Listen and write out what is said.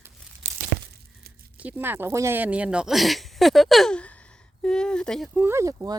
คิดมากแล้วพ่อใหญ่อันนี้อันดอก แต่อยากหัวอยากหัว